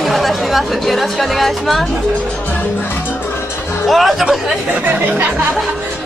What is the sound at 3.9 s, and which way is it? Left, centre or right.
Speech, centre.